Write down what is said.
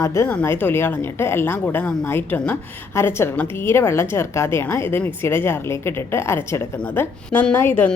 അത് നന്നായി തൊലി കളഞ്ഞിട്ട് എല്ലാം കൂടെ നന്നായിട്ടൊന്ന് അരച്ചെടുക്കണം. തീരെ വെള്ളം ചേർക്കാതെയാണ് ഇത് മിക്സിയുടെ ജാറിലേക്ക് ഇട്ടിട്ട് അരച്ചെടുക്കുന്നത്. നന്നായി ഇതൊന്ന്